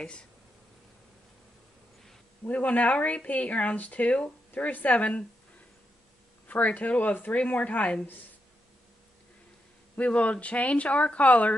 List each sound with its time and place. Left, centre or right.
2.4 s speech: centre
6.4 s speech: centre
9.9 s speech: centre